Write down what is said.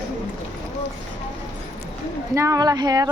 ഞാൻ അവളെ ഹെയർ.